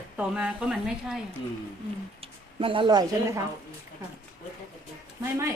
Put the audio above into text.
ต่อมาก็มันไม่ใช่อะ อืม มันอร่อยใช่ไหมคะ ไม่ไม่